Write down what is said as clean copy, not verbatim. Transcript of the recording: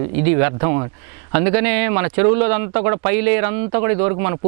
ఇది వ్యర్థం. అందుకనే మన చెరువులో అంతా కూడా పై లేయర్ అంతా కూడా ఇదివరకు మన.